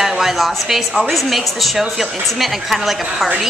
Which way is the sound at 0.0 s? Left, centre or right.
Centre.